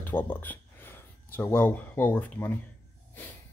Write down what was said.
12 bucks. So well worth the money.